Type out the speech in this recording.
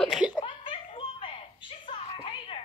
But this woman, she saw her hater.